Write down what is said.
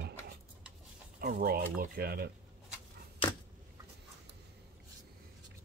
A raw look at it.